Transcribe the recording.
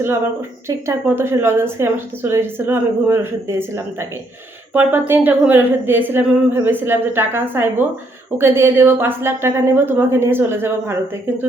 আবার ঠিকঠাক মতো সে লজেন্স খেয়ে আমার সাথে চলে এসেছিলো। আমি ঘুমের ওষুধ দিয়েছিলাম তাকে, পরপর 3টা ঘুমের ওষুধ দিয়েছিলাম। আমি ভেবেছিলাম যে টাকা চাইবো, ওকে দিয়ে দেবো, 5 লাখ টাকা নেবো, তোমাকে নিয়ে চলে যাবো ভারতে। কিন্তু।